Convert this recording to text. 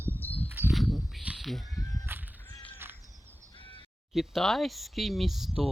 Вообще. Китайський місток.